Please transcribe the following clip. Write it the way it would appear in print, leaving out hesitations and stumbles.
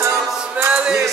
Smell it.